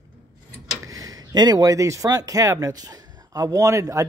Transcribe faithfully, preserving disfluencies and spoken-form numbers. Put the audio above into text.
Anyway, these front cabinets, I wanted, I